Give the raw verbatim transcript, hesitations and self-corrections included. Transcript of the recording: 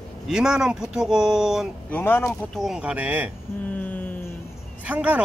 이만 원 포토건, 요만 원 포토건 간에 음. 상관없.